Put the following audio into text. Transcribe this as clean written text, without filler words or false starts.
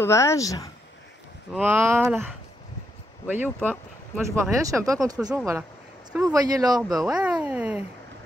Sauvage. Voilà. Vous voyez ou pas? Moi je vois rien, je suis un peu à contre-jour, voilà. Est-ce que vous voyez l'orbe? Ouais.